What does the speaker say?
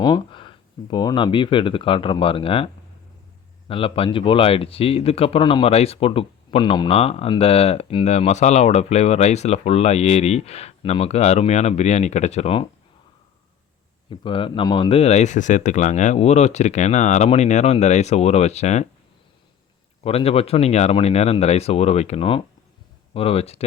இப்போது நான் பீஃபை எடுத்து காட்டுறேன் பாருங்கள். நல்லா பஞ்சு போல் ஆயிடுச்சு. இதுக்கப்புறம் நம்ம ரைஸ் போட்டு குக் பண்ணோம்னா இந்த மசாலாவோட ஃப்ளேவர் ரைஸில் ஃபுல்லாக ஏறி நமக்கு அருமையான பிரியாணி கிடச்சிரும். இப்போ நம்ம வந்து ரைஸை சேர்த்துக்கலாங்க. ஊற வச்சுருக்கேன். நான் அரை மணி நேரம் இந்த ரைஸை ஊற வச்சேன். குறைஞ்சபட்சம் நீங்கள் அரை மணி நேரம் இந்த ரைஸை ஊற வைக்கணும். ஊற வச்சுட்டு.